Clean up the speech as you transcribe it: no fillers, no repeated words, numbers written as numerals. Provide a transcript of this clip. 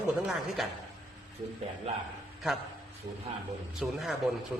บนทั้งล่างคือกัน 08 ล่าง ครับ 05 บน 05 บน